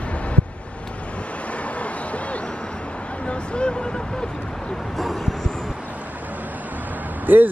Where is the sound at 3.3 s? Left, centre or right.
Left.